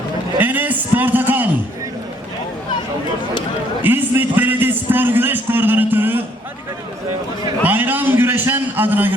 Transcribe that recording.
Enes Portakal, İzmit Belediyespor Güreş Koordinatörü Bayram Güreşen adına.